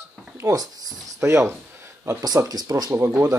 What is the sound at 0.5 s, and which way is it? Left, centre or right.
Speech, right.